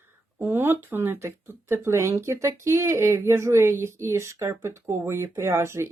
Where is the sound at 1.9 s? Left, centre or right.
Right.